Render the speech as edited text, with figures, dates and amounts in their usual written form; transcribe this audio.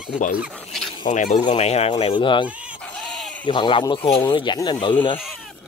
Cũng bự. Con này bự, con này ha, con này bự hơn. Cái phần lông nó khô nó rảnh lên bự nữa.